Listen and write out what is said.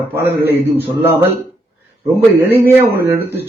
பாடல்களை எதுவும் சொல்லாமல் ரொம்ப எளிமையா உங்களுக்கு எடுத்து.